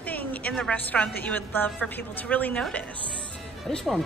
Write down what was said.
Thing in the restaurant that you would love for people to really notice? I just want